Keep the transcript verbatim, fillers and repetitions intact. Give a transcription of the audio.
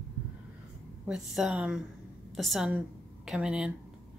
With um, the sun coming in.